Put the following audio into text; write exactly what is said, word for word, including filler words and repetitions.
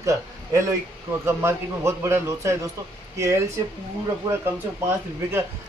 का एल एक मार्केट में बहुत बड़ा लोचा है दोस्तों कि एल से पूरा पूरा कम से कम पाँच रुपए का।